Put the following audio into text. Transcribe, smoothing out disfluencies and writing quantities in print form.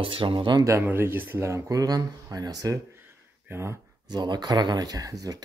Ramazon demir registrlar ham qo'yilgan, aynasi yana zala qaragan ekan.